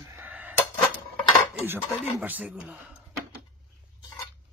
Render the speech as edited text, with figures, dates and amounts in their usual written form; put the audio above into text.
এই সপ্তাহে ডিম পারছে এগুলো।